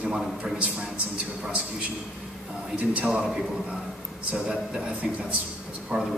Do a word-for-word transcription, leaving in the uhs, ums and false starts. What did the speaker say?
Didn't want to bring his friends into a prosecution. Uh, he didn't tell a lot of people about it. So that, that I think that's, that's part of the